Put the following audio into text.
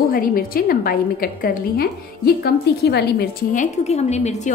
हरी मिर्चें लंबाई में कट कर ली हैं। ये कम तीखी वाली मिर्चें हैं क्योंकि हमने मिर्ची।